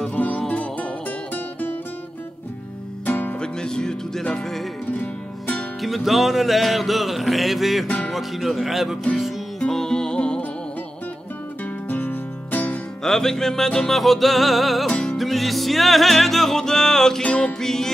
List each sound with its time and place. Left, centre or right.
0.1 s music: left
3.1 s music: left
3.3 s music: centre
5.8 s music: centre
9.6 s music: centre
11.9 s music: left
13.0 s music: centre
17.2 s music: left